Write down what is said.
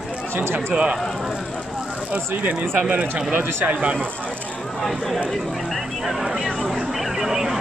先抢车啊！21:03了，抢不到就下一班了。